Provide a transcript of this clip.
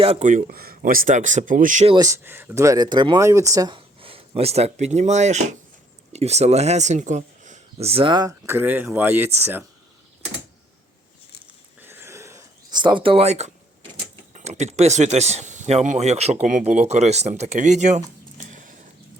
Дякую. Ось так все вийшло. Двері тримаються. Ось так піднімаєш і все легесенько закривається. Ставте лайк, підписуйтесь, якщо кому було корисним таке відео.